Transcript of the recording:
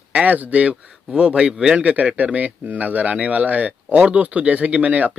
S देव, वो भाई villain के कैरेक्टर में नजर आने वाला है। और दोस्तों जैसे कि मैंने अपने